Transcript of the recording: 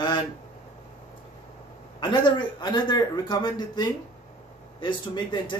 And another recommended thing is to make the intention.